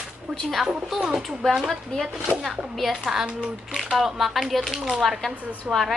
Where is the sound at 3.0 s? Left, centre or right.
Centre.